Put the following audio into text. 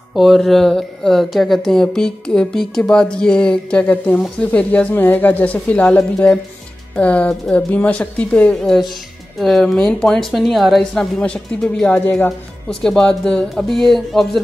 और क्या कहते हैं, पीक के बाद ये क्या कहते हैं मुख्तलिफ एरियाज़ में आएगा। जैसे फ़िलहाल अभी जो है बीमा शक्ति पे मेन पॉइंट्स में नहीं आ रहा, इस तरह बीमा शक्ति पे भी आ जाएगा। उसके बाद अभी ये।